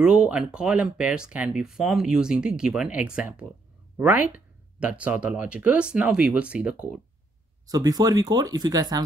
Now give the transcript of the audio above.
Row and column pairs can be formed using the given example, right? That's how the logic is. Now we will see the code. So before we code, if you guys haven't